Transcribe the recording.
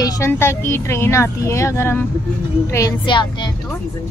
Station तक की train आती है अगर हम ट्रेन से आते हैं तो।